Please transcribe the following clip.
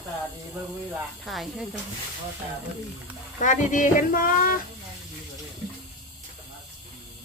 ถ่ายให้ดู ตาดีๆเห็นบ่